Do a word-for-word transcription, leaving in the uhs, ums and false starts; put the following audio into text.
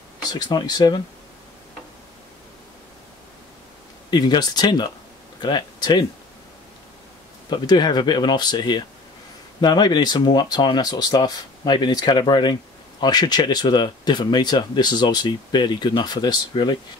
six ninety-seven. Even goes to ten, look. Look at that, ten. But we do have a bit of an offset here. Now maybe it needs some more uptime, that sort of stuff. Maybe it needs calibrating. I should check this with a different meter. This is obviously barely good enough for this, really.